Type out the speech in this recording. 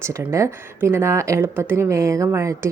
വെച്ചിട്ടുണ്ട്. പിന്നെ ദാ എളുപ്പത്തിന് വേഗം വഴറ്റി.